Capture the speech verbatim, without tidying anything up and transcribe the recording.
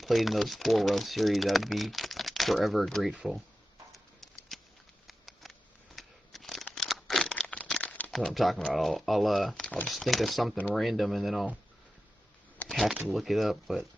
Played in those four World Series, I'd be forever grateful. That's what I'm talking about. I'll I'll uh, I'll just think of something random and then I'll have to look it up. But.